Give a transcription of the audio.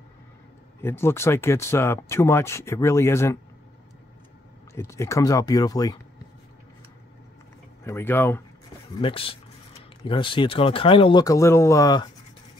It looks like it's too much. It really isn't. It comes out beautifully. There we go. Mix. You're going to see it's going to kind of look a little